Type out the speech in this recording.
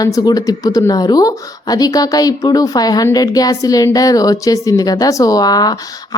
కూడా తిప్పుతున్నారు. అది కాక ఇప్పుడు 500 గ్యాస్ సిలిండర్ వచ్చేసింది కదా, సో.